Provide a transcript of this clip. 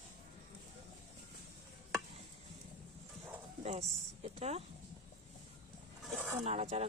ব্যাস, এটা একটু নাড়াচাড়া।